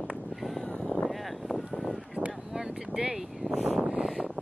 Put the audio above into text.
Oh yeah, it's not warm today.